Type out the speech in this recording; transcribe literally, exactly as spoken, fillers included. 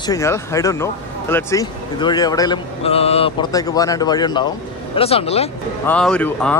കഴിഞ്ഞാൽ I don't know, let see. ഇതുവഴി എവിടെയെങ്കിലും പുറത്തേക്ക് പോകാനായിട്ട് വഴിയുണ്ടാവും. രസമുണ്ടല്ലേ ആ ഒരു ആ.